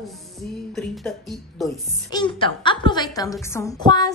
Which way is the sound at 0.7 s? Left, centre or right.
Centre.